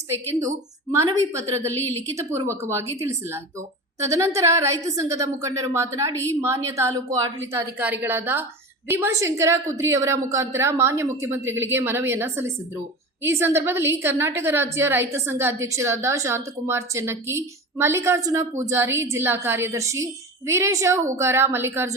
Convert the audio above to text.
ಬೇಕೆಂದು ಮನವಿ ಪತ್ರದಲ್ಲಿ ಲಿಖಿತಪೂರ್ವಕವಾಗಿ ತಿಳಿಸಲಾಯಿತು. ತದನಂತರ ರೈತ ಸಂಘದ ಮುಖಂಡರು ಮಾತನಾಡಿ, ಮಾನ್ಯ ತಾಲೂಕು ಆಡಳಿತಾಧಿಕಾರಿಗಳಾದ ಭೀಮಾಶಂಕರ ಕುದ್ರಿಯವರ ಮುಖಾಂತರ ಮಾನ್ಯ ಮುಖ್ಯಮಂತ್ರಿಗಳಿಗೆ ಮನವಿಯನ್ನ ಸಲ್ಲಿಸಿದರು. ಈ ಸಂದರ್ಭದಲ್ಲಿ ಕರ್ನಾಟಕ ರಾಜ್ಯ ರೈತ ಸಂಘ ಅಧ್ಯಕ್ಷರಾದ ಶಾಂತಕುಮಾರ್ ಚೆನ್ನಕ್ಕಿ, ಮಲ್ಲಿಕಾರ್ಜುನ ಪೂಜಾರಿ, ಜಿಲ್ಲಾ ಕಾರ್ಯದರ್ಶಿ ವೀರೇಶ ಹೂಗಾರ, ಮಲ್ಲಿಕಾರ್ಜುನ.